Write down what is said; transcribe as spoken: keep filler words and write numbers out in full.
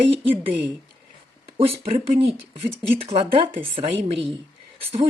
Ідеї. Ось припиніть відкладати свої мрії. Створюйте.